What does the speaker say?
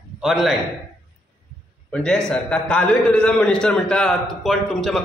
Online. म्हणजे सरकार कालूय tourism minister म्हणटा, कोण तुमचे.